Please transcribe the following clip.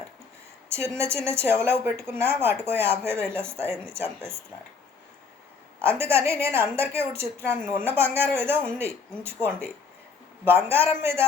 చిన్న చిన్న చెవులు పెట్టుకున్నా వాటికో 50,000 వస్తాయని చంపేస్తున్నారు. అందుకని నేను అందరికీ ఒకటి చెప్తున్నాను, ఉన్న బంగారం ఏదో ఉంది ఉంచుకోండి. బంగారం మీద.